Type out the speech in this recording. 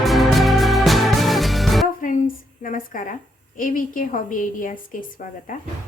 Hello friends, ನಮಸ್ಕಾರ. AVK hobby ಐಡಿಯಾಸ್ಗೆ ಸ್ವಾಗತ.